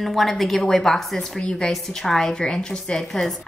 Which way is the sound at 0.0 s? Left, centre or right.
Centre.